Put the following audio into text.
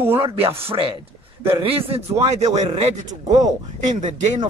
Will not be afraid. The reasons why they were ready to go in the den of